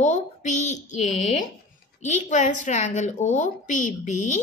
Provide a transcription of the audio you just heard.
OPA equals to angle OPB.